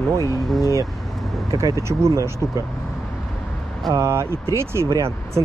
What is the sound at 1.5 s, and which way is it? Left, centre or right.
Speech, right.